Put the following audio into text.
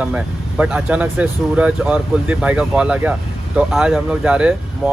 मैं, बट अचानक से सूरज और कुलदीप भाई का कॉल आ गया, तो आज हम लोग जा रहे हैं।